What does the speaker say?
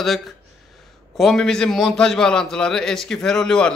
Kombimizin montaj bağlantıları eski feroli vardı.